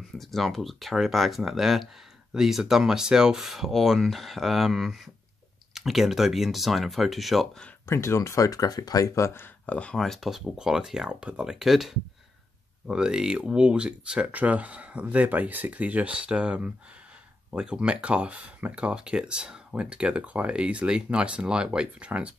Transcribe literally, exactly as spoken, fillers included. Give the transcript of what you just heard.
Examples of carrier bags and that there. These are done myself on, um, again, Adobe InDesign and Photoshop, printed onto photographic paper at the highest possible quality output that I could. The walls, et cetera, they're basically just um, what they call Metcalfe, Metcalfe kits. Went together quite easily, nice and lightweight for transport.